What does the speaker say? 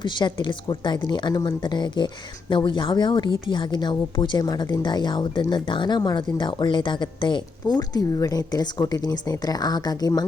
ವಿಷಯ ತಿಳಿಸ್ಕೊಡ್ತಾ ಇದ್ದೀನಿ. ಹನುಮಂತನಿಗೆ ನಾವು ಯಾವ್ಯಾವ ರೀತಿಯಾಗಿ ನಾವು ಪೂಜೆ ಮಾಡೋದ್ರಿಂದ, ಯಾವುದನ್ನು ದಾನ ಮಾಡೋದ್ರಿಂದ ಒಳ್ಳೆಯದಾಗತ್ತೆ, ಪೂರ್ತಿ ವಿವರಣೆ ತಿಳಿಸ್ಕೊಟ್ಟಿದ್ದೀನಿ ಸ್ನೇಹಿತರೆ. ಹಾಗಾಗಿ.